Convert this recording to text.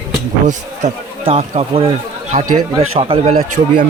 ঘোষ তাঁত কাপড়ের হাটে। এটা সকালবেলার ছবি আমি।